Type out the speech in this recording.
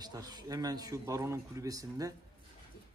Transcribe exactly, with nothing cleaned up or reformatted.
Hemen şu baronun kulübesinde.